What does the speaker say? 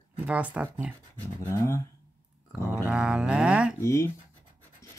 Dwa ostatnie. Dobra. Korale. I.